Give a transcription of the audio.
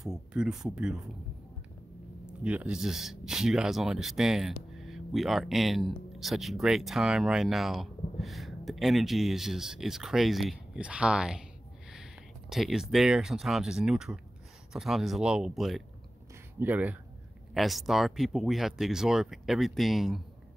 Beautiful, beautiful. You guys don't understand. We are in such a great time right now. The energy is just, it's crazy. It's high. It's there. Sometimes it's neutral. Sometimes it's low, but you gotta, as star people, we have to absorb everything.